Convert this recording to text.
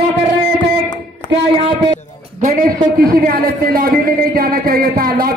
कर रहे थे क्या यहाँ पे गणेश को किसी भी हालत में लॉबी में नहीं जाना चाहिए था। लॉबी।